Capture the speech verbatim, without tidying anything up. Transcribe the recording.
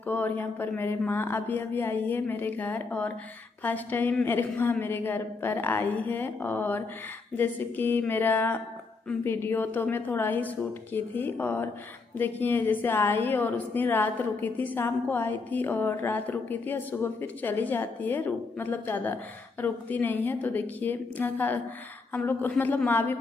को। और यहाँ पर मेरे माँ अभी अभी आई है मेरे घर और फर्स्ट टाइम मेरे माँ मेरे घर पर आई है। और जैसे कि मेरा वीडियो तो मैं थोड़ा ही शूट की थी और देखिए जैसे आई और उसने रात रुकी थी, शाम को आई थी और रात रुकी थी और सुबह फिर चली जाती है, रुक मतलब ज़्यादा रुकती नहीं है। तो देखिए हम लोग मतलब माँ भी।